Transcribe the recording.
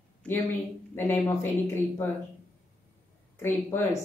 Give me the name of any creeper. Creepers.